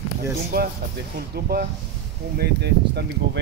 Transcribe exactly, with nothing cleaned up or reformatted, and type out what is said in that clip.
Yes. Toumba, at the full Toumba, who made the standing ovation.